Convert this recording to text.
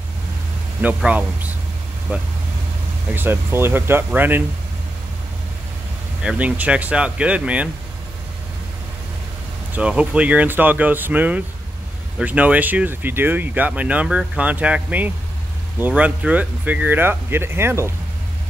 No problems. But like I said, fully hooked up, running. Everything checks out good, man. So hopefully your install goes smooth. There's no issues. If you do, you got my number. Contact me. We'll run through it and figure it out and get it handled.